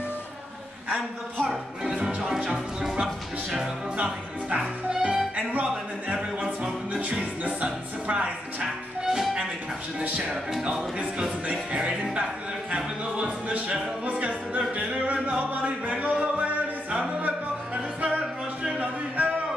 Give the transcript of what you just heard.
And the part where Little John jumped from the rock to the Sheriff of Nottingham's back, and Robin and everyone swung from the trees in a sudden surprise attack. And they captured the sheriff and all of his goods, and they carried him back to their camp in the woods. And the sheriff was guest at their dinner, and nobody wriggled away, and he sounded a bell, and his men rushed in on the air.